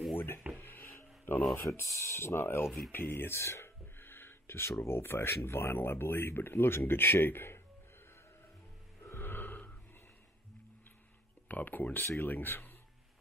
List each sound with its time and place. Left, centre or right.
0.1 s wood: left
0.6 s a sound: left
1.5 s speech: left
3.3 s speech: left
4.0 s speech: left
9.0 s music: left
11.4 s speech: left